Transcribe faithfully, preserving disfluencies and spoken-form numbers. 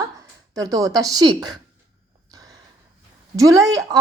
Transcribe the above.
तर तो होता शीख. जुलै.